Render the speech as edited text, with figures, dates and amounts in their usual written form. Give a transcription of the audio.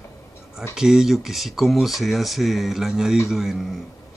aquello, que si cómo se hace el añadido en